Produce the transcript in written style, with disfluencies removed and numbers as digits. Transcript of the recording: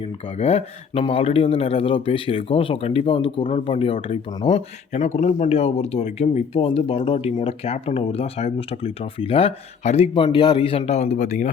நம்ம ஆல்ரெடி வந்து நிறைய தடவை பேசியிருக்கோம். ஸோ கண்டிப்பாக வந்து குருணால் பாண்டியாவை ட்ரை பண்ணணும். ஏன்னா குருணால் பாண்டியாவை பொறுத்த வரைக்கும் இப்போ வந்து பரோடா டீமோட கேப்டன் அவர் தான் சையத் முஷ்டாக் அலி ட்ராஃபியில். ஹர்திக் பாண்டியா ரீசெண்டாக வந்து பார்த்தீங்கன்னா